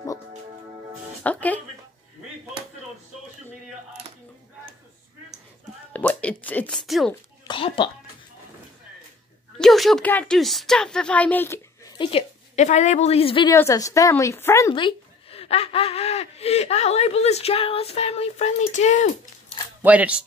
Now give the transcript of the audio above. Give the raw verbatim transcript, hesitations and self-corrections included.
Well, okay. We posted on social media asking you guys to script. What? It's, it's still copper. YouTube can't do stuff if I make it, make it, if I label these videos as family friendly. Ah, ah, ah, I'll label this channel as family friendly too. Wait, it's